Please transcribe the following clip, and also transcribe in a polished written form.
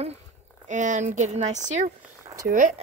And get a nice sear to it.